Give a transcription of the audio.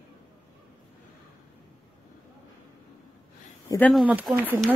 إذا هو مذكور في النص.